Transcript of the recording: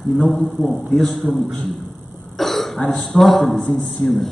e não do contexto omitido. Aristóteles ensina.